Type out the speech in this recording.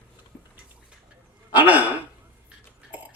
ஆனால்.